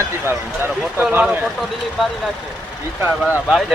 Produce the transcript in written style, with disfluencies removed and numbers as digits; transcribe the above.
નથી પાડવાનો. તારો ફોટો પાડો. ફોટો ડિલીટ મારી નાખશે. બાપ.